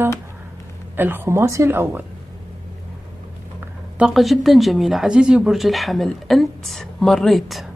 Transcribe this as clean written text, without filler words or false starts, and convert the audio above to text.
الخماسي الأول. طاقة جدا جميلة عزيزي برج الحمل، أنت مريت.